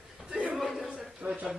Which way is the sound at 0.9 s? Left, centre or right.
Right.